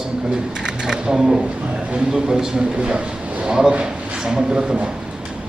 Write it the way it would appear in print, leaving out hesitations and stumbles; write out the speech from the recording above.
కలిగి చట్టంలో పొందుపరిచినట్లుగా భారత సమగ్రతను.